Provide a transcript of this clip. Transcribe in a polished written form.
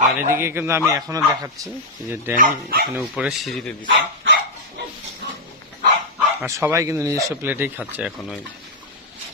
আর এদিকে কিন্তু আমি এখনো দেখাচ্ছি যে ড্যানি এখানে উপরে সিঁড়িতে দিচ্ছে, আর সবাই কিন্তু নিজস্ব প্লেটেই খাচ্ছে এখন। ওই।